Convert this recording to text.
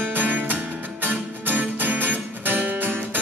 (no speech)